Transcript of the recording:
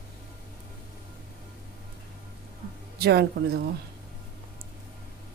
Join করে দেবো।